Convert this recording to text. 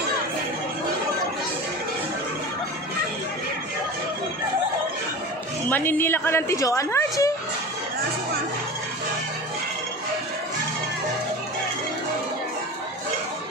Maninila ka ng ti Joanne, Haji.